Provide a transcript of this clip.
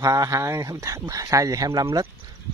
Thay vì 25 lít.